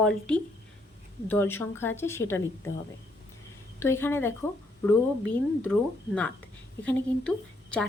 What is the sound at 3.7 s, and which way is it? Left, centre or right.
Speech, centre.